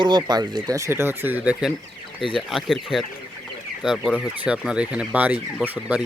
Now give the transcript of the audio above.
পূর্ব পাশ যেটা, সেটা হচ্ছে যে দেখেন এই যে আখের ক্ষেত, তারপরে হচ্ছে আপনার এখানে বাড়ি, বসত বাড়ি।